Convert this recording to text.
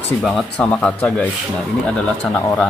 Banget sama kaca guys. Nah, ini adalah channa orange.